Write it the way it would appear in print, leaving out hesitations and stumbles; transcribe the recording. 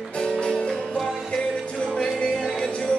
From a quiet to a maniac into a